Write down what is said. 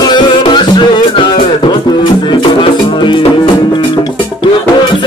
Yo mache nan rèv, non se franmason ye.